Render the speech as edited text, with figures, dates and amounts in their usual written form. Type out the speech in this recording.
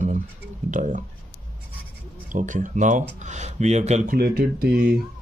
Dia. Okay, now we have calculated the